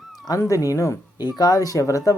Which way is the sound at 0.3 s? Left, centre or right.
Left.